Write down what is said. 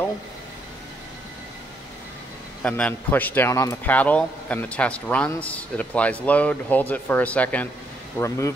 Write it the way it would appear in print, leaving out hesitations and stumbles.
And then push down on the paddle and the test runs. It applies load, holds it for a second, removes.